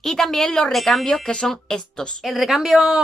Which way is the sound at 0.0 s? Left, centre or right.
Centre.